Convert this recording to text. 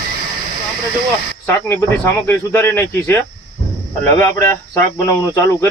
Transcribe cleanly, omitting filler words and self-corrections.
તો આપણે જુઓ, શાકની બધી સામગ્રી સુધારી નાખી છે, એટલે હવે આપણે શાક બનાવવાનું ચાલુ કરી.